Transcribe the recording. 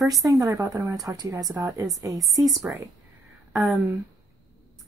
First thing that I bought that I want to talk to you guys about is a sea spray.